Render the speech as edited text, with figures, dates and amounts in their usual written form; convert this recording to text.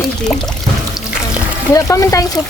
Wala pa man tayong soup.